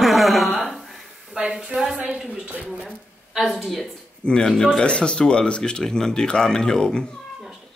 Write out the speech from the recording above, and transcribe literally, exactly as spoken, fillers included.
Ja. Wobei die Tür hast eigentlich du gestrichen, ne? Also die jetzt. Ja, und den Rest hast du alles gestrichen und die Rahmen hier oben. Ja, stimmt.